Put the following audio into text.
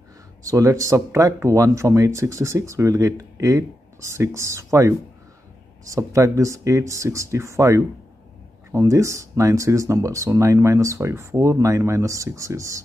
So let's subtract 1 from 866. We will get 865. Subtract this 865 from this 9 series number. So 9 minus 5, 4, 9 minus 6 is